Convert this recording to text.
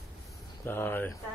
Rồi.